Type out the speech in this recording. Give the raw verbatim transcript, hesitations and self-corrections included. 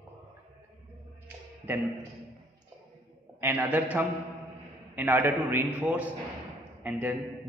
Then another thumb in order to reinforce, and then.